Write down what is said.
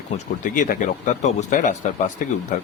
খোঁজ করতে গিয়ে তাকে রক্তাক্ত অবস্থায় রাস্তার পাশ থেকে উদ্ধার।